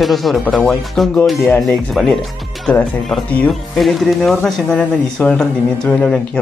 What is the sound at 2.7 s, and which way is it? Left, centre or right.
Speech, centre.